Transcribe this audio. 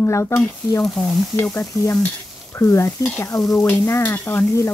เราต้องเจียวหอมเจียวกระเทียม เผื่อที่จะเอาโรยหน้าตอนที่เรา